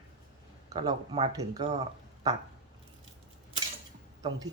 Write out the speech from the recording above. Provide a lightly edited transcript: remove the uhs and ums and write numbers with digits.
ก็เรามาถึงก็ตัด ตรงที่